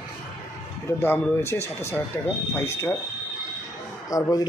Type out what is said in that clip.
এটার দাম রয়েছে 27,000 টাকা, 5 স্টার। তারপর যেটা